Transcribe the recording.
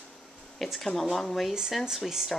It's come a long way since we started.